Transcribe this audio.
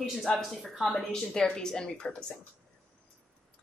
Obviously for combination therapies and repurposing.